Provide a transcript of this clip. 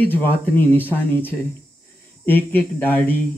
જ વાતની નિશાની છે. એક એક ડાળી.